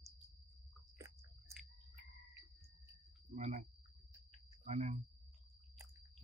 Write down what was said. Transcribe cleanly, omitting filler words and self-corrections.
Ngon không? Ngon không?